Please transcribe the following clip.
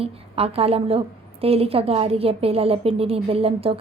ఆ కాలంలో తేలికగా అరిగే పేలాల పిండిని బెల్లంతో.